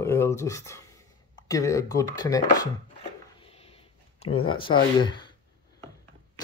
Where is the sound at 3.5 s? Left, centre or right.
Left.